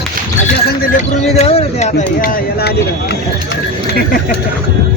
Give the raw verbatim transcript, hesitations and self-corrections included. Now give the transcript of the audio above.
अशा संघ लेकरू नाही द्यावं ते आता या याला आलेला.